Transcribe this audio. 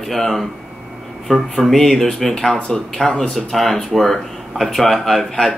For me, there's been countless of times where I've had